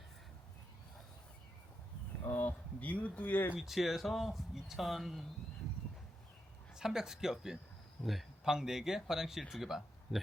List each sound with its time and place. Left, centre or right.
2.3 s speech: left
3.6 s speech: centre
6.7 s speech: centre